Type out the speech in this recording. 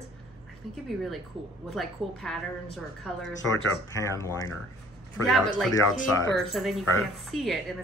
I think it'd be really cool with like cool patterns or colors. So like a pan liner for the, but like the outside, paper, so then you can't see it, and